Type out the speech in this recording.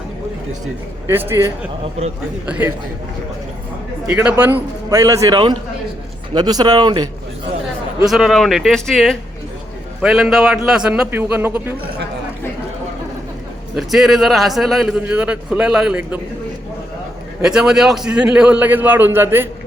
Tasty आहे. इकडं पण पहिलाच आहे राऊंड का दुसरा राऊंड आहे? दुसरा राऊंड आहे. टेस्टी आहे. पहिल्यांदा वाटलं असेल ना, पिऊ का नको पिऊ? तर चेहरे जरा हसायला लागले तुमचे, जरा खुलायला लागले एकदम. ह्याच्यामध्ये ऑक्सिजन लेवल लगेच वाढून जाते.